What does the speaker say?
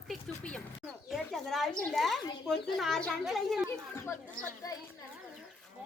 చూపియం. ఏం చంద్ర అయిపోయిందా? పొద్దున్న 6 గంటలు అయ్యింది.